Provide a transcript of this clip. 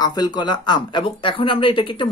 Apple, কলা, আম। এবং এখন আমরা এটাকে একটা